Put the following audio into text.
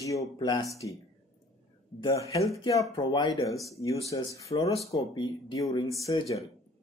Angioplasty. The healthcare providers uses fluoroscopy during surgery.